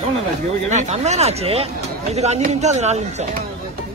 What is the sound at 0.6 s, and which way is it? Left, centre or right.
Speech, right.